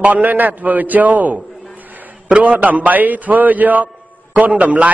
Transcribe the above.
បុណ្យនេះណាធ្វើចូល ព្រោះដើម្បីធ្វើយកគុណតម្លៃ។